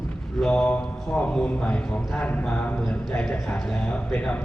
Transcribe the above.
รอข้อมูลใหม่ของท่านมาเหมือนใจจะขาดแล้ว เป็นอำ